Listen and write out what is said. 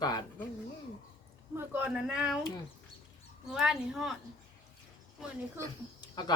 กาศ เมื่อก่อนน่ะหนาว เมื่อวานนี่ฮ้อน เมื่อนี้คือ อากาศ